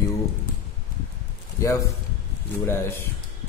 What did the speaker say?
U F U dash.